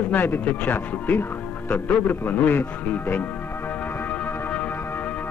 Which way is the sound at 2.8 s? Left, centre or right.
Left.